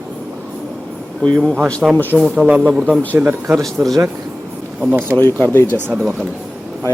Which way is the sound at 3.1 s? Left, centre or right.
Right.